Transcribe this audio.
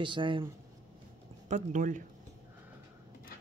Срезаем под ноль.